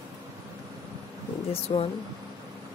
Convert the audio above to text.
This one.